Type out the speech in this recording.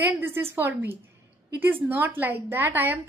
Then this is for me. It is not like that. I am.